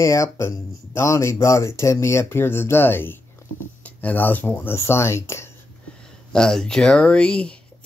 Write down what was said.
And Donnie brought it to me up here today. And I was wanting to thank Jerry.